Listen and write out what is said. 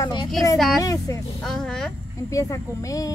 A los 3 meses. Ajá. Empieza a comer.